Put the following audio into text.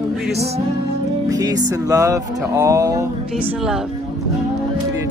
We just peace and love to all. Peace and love. To the